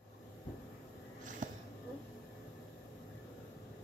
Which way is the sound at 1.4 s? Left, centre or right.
Right.